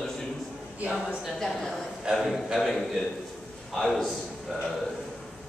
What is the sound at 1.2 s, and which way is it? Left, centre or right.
Speech, centre.